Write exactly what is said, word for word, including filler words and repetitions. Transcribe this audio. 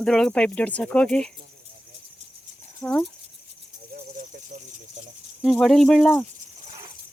ಅದ್ರೊಳಗೆ ಪೈಪ್ ಜೋಡ್ಸಕ್ಕೆ ಹೋಗಿ. ಹಾಂ, ಹ್ಞೂ, ಹೊಡಿಲ್ ಬಿಡ್ಲಾ.